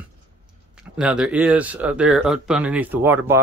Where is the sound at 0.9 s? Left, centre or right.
Centre.